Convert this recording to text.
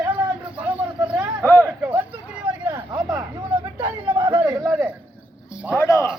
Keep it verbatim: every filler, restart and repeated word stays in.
வேணாம் என்று பலமுறை சொல்றேன். வந்து கிளி வருகிறான். ஆமா. இவனை விட்டால் இல்லமாக இல்லாதே. வாடா.